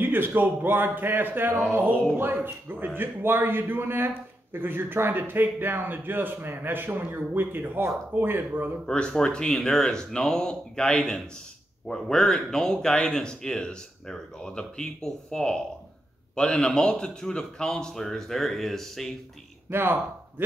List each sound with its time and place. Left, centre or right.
0.0 s a man's voice: right
8.8 s speech: centre
19.7 s speech: right